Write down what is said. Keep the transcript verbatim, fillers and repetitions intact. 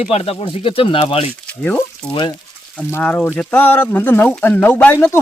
પાડતા પણ શીખે ચમ ના પાડી? એવું? ઓવે. મારો છે તરત મને તો નવ નવ બાઈ નતું.